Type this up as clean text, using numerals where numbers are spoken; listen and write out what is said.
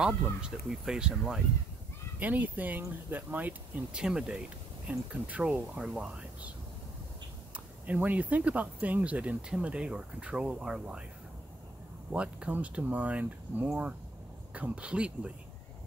Problems that we face in life, anything that might intimidate and control our lives. And when you think about things that intimidate or control our life, what comes to mind more completely